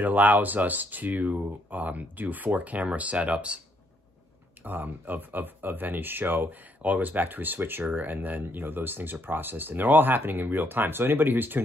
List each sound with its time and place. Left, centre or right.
0.0 s speech: right
4.6 s speech: right